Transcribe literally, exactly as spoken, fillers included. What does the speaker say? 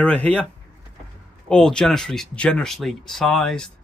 Mirror here, all generously, generously sized.